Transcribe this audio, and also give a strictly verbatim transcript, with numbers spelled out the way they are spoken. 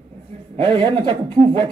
Eh, yaani nataka kuprove watu.